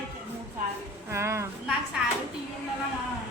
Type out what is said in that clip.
3 సార్లు. నాకు sir tea ఉండాలమ్మా.